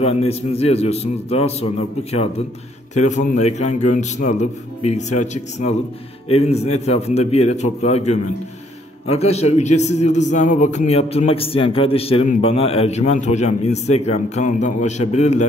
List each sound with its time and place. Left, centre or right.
0.0 s a man's voice: left
2.9 s a man's voice: left